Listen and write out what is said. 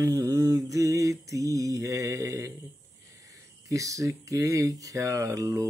देती है, किसके ख्यालों।